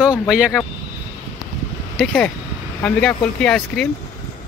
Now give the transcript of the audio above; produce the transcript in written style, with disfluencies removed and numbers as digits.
तो भैया का ठीक है, अंबिका कुल्फी आइसक्रीम।